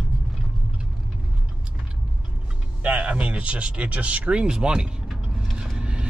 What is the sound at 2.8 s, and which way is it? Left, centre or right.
Speech, right.